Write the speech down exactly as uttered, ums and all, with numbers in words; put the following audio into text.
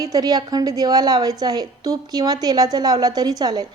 तरी अखंड दिवा लावायचा आहे. तूप किंवा तेलाचा लावला तरी चालेल.